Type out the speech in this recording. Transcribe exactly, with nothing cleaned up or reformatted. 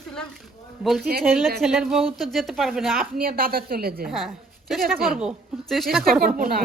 বলছি ছেলে ছেলের বউ তো যেতে পারবে না, আপনি আর দাদা চলে যান। হ্যাঁ, চেষ্টা করবো, চেষ্টা করবো না।